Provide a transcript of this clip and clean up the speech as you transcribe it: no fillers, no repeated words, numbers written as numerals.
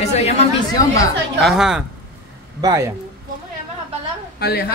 Eso se llama ambición, va. Ajá. Vaya. ¿Cómo se llama esa palabra?